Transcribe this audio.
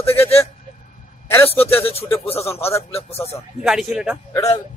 গেছে, অ্যারেস্ট করতে আছে ছুটে প্রশাসন, ভাদারপুলের প্রশাসন। কি গাড়ি ছিল এটা? এটা।